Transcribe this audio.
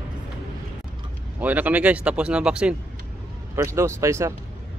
Okay na kami guys, tapos na vaccine. First dose, Pfizer.